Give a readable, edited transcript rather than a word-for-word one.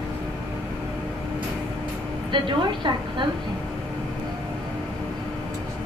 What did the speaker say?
The doors are closing.